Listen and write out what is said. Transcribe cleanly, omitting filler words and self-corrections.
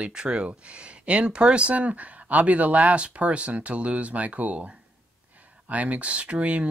True. In person, I'll be the last person to lose my cool. I am extremely